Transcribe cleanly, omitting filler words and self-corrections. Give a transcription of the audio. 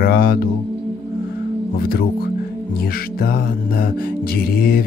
Вдруг нежданно деревья.